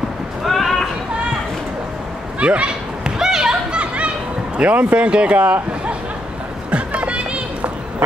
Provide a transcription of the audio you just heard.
4分経過。